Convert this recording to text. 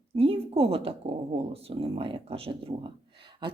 Ні в кого такого голосу немає, каже друга. А